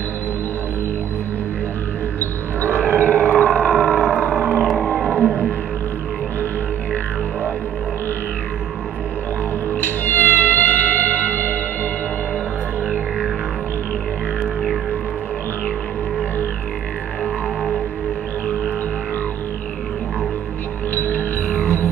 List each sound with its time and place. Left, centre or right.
2.1 s a sound: left
5.0 s music: left
9.7 s music: left
21.0 s music: left